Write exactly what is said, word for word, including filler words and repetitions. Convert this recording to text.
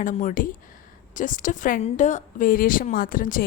മുടി. Just front variation മാത്രം.